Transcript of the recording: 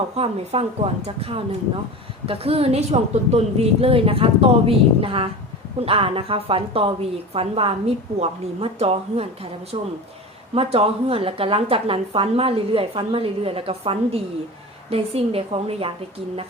ความให้ฟังก่อนจะข้าวหนึ่งเนาะก็คือในช่วงต้นๆ week เลยนะคะต่อ week นะคะ คุณอานะคะฝันต่อ week ฝันว่ามีปวกนี่มาจอเฮือนค่ะท่านผู้ชม มาจอเฮือนแล้วก็หลังจากนั้นฝันมาเรื่อยๆฝันมาเรื่อยๆแล้วก็ฝันดี ได้สิ่งได้ของได้อยากได้กินนะคะ